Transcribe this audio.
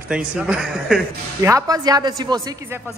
Que tá em cima. E rapaziada, se você quiser fazer